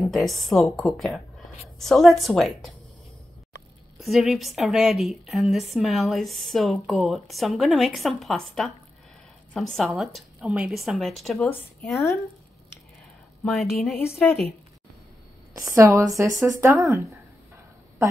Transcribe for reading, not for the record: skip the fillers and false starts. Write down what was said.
This slow cooker. So let's wait. The ribs are ready and the smell is so good. So I'm gonna make some pasta, some salad, or maybe some vegetables, and my dinner is ready. So this is done.